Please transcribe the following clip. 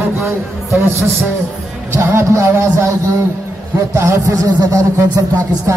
के तवस्सुत से जहाँ भी आवाज़ आएगी वो तहफ़्फ़ुज़ अज़ादारी कौंसिल पाकिस्तान।